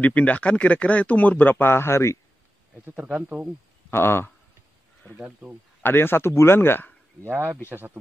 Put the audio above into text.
Dipindahkan kira-kira itu umur berapa hari? Itu tergantung. Tergantung. Ada yang 1 bulan nggak? Ya, bisa 1